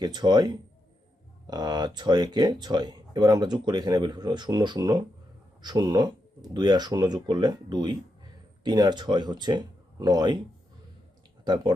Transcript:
6, 6 একে 6। এবার আমরা যোগ করি এখানে 0 0 0, 2 আর 0 যোগ করলে 2, 3 আর 6 হচ্ছে 9, তারপর।